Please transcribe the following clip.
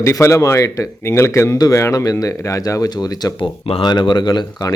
പ്രതിഫലമായിട്ട് നിങ്ങൾക്ക് എന്തു വേണമെന്ന് രാജാവ് ചോദിച്ചപ്പോൾ മഹാനവറുകൾ